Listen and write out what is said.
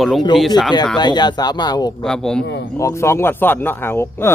หลวงพี่ 356 ยา 356 ครับผม ออกสองงวดซ้อนเนาะ 56